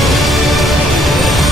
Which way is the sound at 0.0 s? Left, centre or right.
Centre.